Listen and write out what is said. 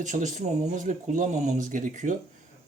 Çalıştırmamamız ve kullanmamamız gerekiyor.